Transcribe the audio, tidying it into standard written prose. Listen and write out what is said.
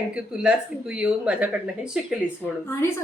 Thank you तुलाच की तू येऊन माझ्याकडनं हे शिकलीस म्हणून. आणि.